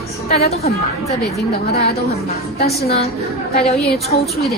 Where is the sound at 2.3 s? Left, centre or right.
Centre.